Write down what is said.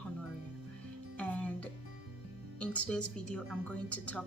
Honoria, and in today's video I'm going to talk